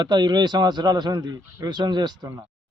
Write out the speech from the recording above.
గత 20 సంవత్సరాల నుండి వ్యవసాయం చేస్తున్నా.